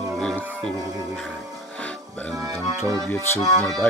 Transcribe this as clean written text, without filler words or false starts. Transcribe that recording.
Chór. Będą tobie cudne.